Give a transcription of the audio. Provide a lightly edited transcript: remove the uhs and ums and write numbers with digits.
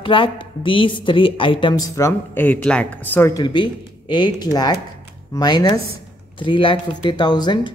Subtract these three items from 8 lakh. So it will be 8 lakh minus 3 lakh 50,000.